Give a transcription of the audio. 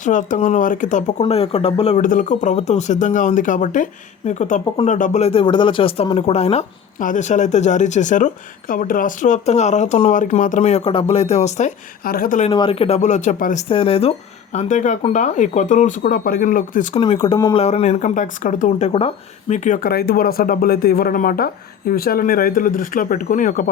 వ్యాప్తంగా ఉన్న వారికి తప్పకుండా ఈ యొక్క డబ్బుల విడుదలకు ప్రభుత్వం సిద్ధంగా ఉంది. కాబట్టి మీకు తప్పకుండా డబ్బులు అయితే విడుదల చేస్తామని కూడా ఆయన ఆదేశాలు అయితే జారీ చేశారు. కాబట్టి రాష్ట్ర వ్యాప్తంగా అర్హత ఉన్న వారికి మాత్రమే ఈ యొక్క డబ్బులు అయితే వస్తాయి. అర్హత లేని వారికి డబ్బులు వచ్చే పరిస్థితే లేదు. అంతేకాకుండా ఈ కొత్త రూల్స్ కూడా పరిగణలోకి తీసుకుని మీ కుటుంబంలో ఎవరైనా ఇన్కమ్ ట్యాక్స్ కడుతూ ఉంటే కూడా మీకు ఈ యొక్క రైతు భరోసా డబ్బులు అయితే ఇవ్వరనమాట. ఈ విషయాలన్నీ రైతులు దృష్టిలో పెట్టుకుని ఈ యొక్క